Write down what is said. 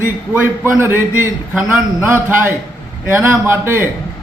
કોઈ પણ રેતી ખનન ન થાય એના માટે.